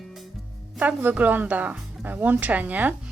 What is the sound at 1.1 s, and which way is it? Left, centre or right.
Speech, right.